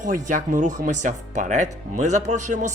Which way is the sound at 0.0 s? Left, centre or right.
Right.